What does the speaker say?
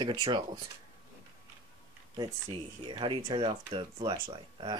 The controls. Let's see here. How do you turn off the flashlight?